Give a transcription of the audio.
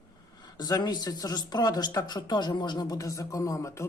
За місяць розпродаж, так що теж можна буде зекономити.